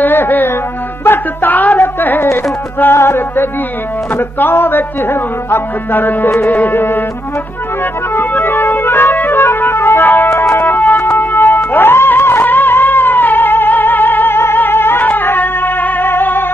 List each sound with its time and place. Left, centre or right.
0.0 s music: left
1.0 s a sound: left
2.8 s music: left
8.1 s music: left
10.5 s music: left
11.1 s music: left